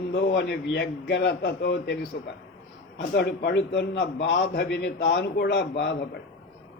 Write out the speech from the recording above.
అని వ్యగ్రతతో తెలుసుకొని అతడు పడుతున్న బాధ విని తాను కూడా బాధపడి.